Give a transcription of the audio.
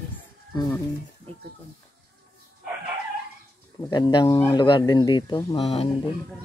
Ikot yan. Magandang lugar din dito. Mahan din.